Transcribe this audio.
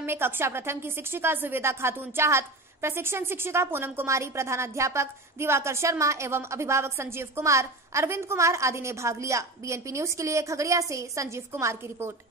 में कक्षा प्रथम की शिक्षिका जुबेदा खातून चाहत, प्रशिक्षण शिक्षिका पूनम कुमारी, प्रधानाध्यापक दिवाकर शर्मा एवं अभिभावक संजीव कुमार, अरविंद कुमार आदि ने भाग लिया। बीएनपी न्यूज के लिए खगड़िया से संजीव कुमार की रिपोर्ट।